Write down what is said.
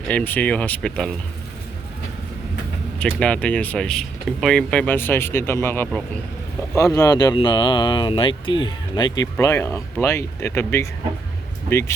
MCU Hospital. Check natin yung size. 0.5 ang size nito, mga kaprok. Another na Nike. Nike Flight. Ito big big.